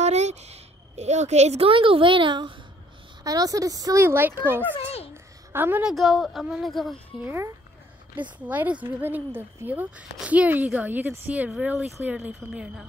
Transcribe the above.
It. Okay, it's going away now. And also this silly light post. I'm gonna go here. This light is ruining the view. Here you go. You can see it really clearly from here now.